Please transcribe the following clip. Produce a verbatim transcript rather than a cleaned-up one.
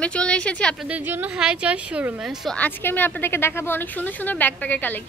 আমি চলে এসেছি আপনাদের জন্য হাই চয়েস শোরুমে। সো আজকে আমি আপনাদেরকে দেখাবো অনেক সুন্দর সুন্দর ব্যাকপ্যাকের কালেকশন।